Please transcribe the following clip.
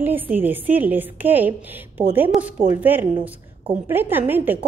Y decirles que podemos volvernos completamente.